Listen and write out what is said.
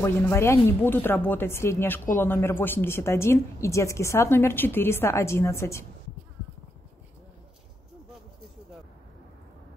Января не будут работать средняя школа номер 81 и детский сад номер 411.